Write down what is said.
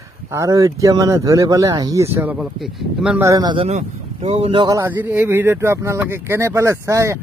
আৰু এতিয়া মানে ঢলে পালে আহি আছে অলপ অলপকৈ, কিমান বাঢ়ে নাজানো। তো বন্ধুসকল, আজিৰ এই ভিডিঅ'টো আপোনালোকে কেনে পালে চাই?